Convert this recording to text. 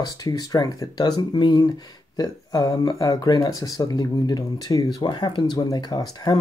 +2 strength. It doesn't mean that Grey Knights are suddenly wounded on 2s. What happens when they cast